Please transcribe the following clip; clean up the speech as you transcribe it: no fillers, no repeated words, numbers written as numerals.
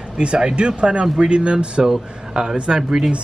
These I do plan on breeding them, so it's not breeding.